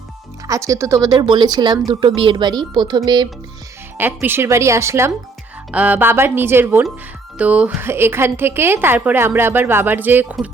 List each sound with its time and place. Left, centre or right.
0.4 s a woman's voice: centre